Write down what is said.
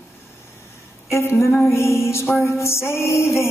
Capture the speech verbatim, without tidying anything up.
If memory's worth saving.